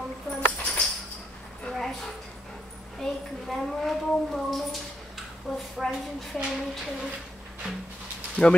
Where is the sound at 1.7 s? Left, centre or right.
Centre.